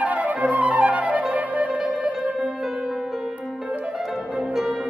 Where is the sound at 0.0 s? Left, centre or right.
Right.